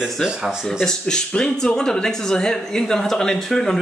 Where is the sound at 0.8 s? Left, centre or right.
Centre.